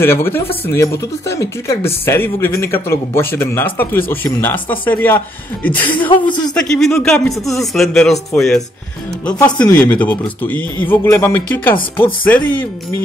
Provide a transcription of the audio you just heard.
Seria w ogóle to mnie fascynuje, bo tu dostajemy kilka jakby serii w ogóle w jednym katalogu. Była 17, tu jest 18 seria i tu znowu coś z takimi nogami, co to za slenderostwo jest? No fascynuje mnie to po prostu. I w ogóle mamy kilka podserii, mini.